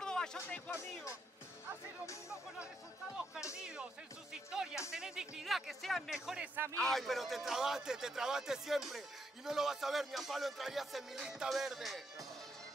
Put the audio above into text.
Córdoba yo tengo amigos. Hace lo mismo con los resultados perdidos en sus historias. Tenés dignidad, que sean mejores amigos. Ay, pero te trabaste siempre. Y no lo vas a ver, ni a palo entrarías en mi lista verde.